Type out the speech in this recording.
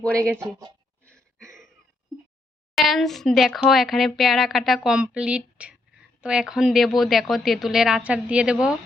পড়ে গেছি। ফ্রেন্ডস দেখো এখানে পেয়ারা কাটা কমপ্লিট। তো এখন দেব দেখো তেঁতুলের আচার দিয়ে দেব।